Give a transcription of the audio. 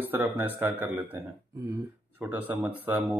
इस तरह अपना स्कार कर लेते हैं। छोटा सा मत्सा।